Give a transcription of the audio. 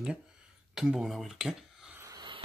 틈 부분하고 이렇게.